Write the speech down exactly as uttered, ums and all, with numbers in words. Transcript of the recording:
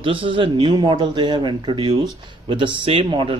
This is a new model they have introduced with the same model.